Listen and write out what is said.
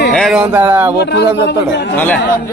ఒప్పుదని చెప్తాడు.